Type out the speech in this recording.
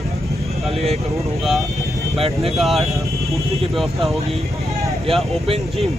का लिए एक रोड होगा, बैठने का कुर्सी की व्यवस्था होगी या ओपन जिम।